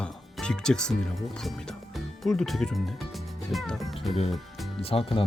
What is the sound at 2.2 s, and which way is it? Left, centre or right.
Speech, centre.